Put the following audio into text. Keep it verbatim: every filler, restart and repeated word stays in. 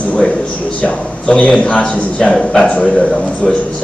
智慧的学校。中研院它其实现在有办所谓的人工智慧学校。